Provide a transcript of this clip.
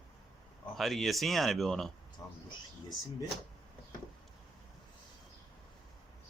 Hayır, yesin yani bir onu. Tamam dur, yesin bir.